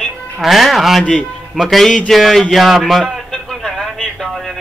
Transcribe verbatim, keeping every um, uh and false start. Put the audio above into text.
ہے۔ ہاں جی، مکئی چ جاں م- ایدھر کوئی ہے نہیں۔